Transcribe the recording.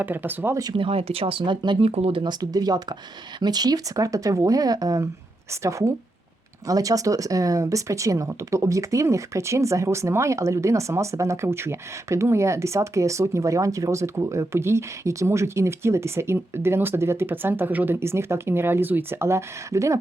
Перетасувала, щоб не гаяти часу. На дні колоди в нас тут дев'ятка мечів, це карта тривоги, страху, але часто безпричинного. Тобто об'єктивних причин загроз немає, але людина сама себе накручує, придумує десятки, сотні варіантів розвитку подій, які можуть і не втілитися, і в 99% жоден із них так і не реалізується. Але людина